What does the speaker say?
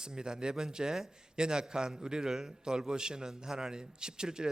네 번째, 연약한 우리를 돌보시는 하나님. 17절에.